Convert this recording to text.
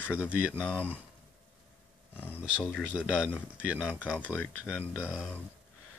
For the Vietnam, the soldiers that died in the Vietnam conflict, and.